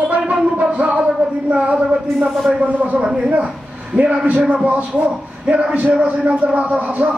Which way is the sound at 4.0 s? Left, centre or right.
Right.